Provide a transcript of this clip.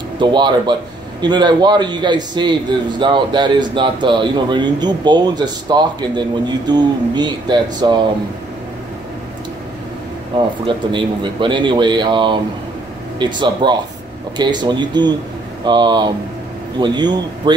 The water. But you know that water you guys saved is now, that is not, you know, when you do bones as stock, and then when you do meat, that's oh, I forgot the name of it, but anyway, it's a broth. Okay, so when you do when you break